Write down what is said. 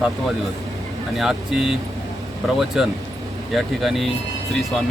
सातवा दिवस आणि आजची प्रवचन या ठिकाणी श्री स्वामी.